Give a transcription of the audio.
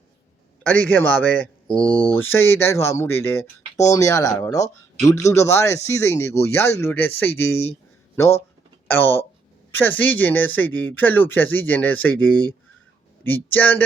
အဲ့ဒီခေတ်မှာပဲဟိုစိတ်တိုင်းထွာမှုတွေလည်းပေါ်များလာတော့နော်လူသူတစ်ပါးရဲ့စည်းစိမ်တွေကိုရယူလိုတဲ့စိတ်တွေနော်အဲ့တော့ဖျက်ဆီးချင်တဲ့စိတ်တွေဖျက်လို့ဖျက်ဆီးချင်တဲ့စိတ်တွေဒီကြမ်း